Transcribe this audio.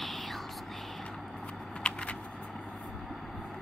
Snail, snail.